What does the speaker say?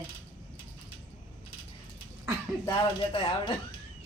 દારો દેતા આવડે.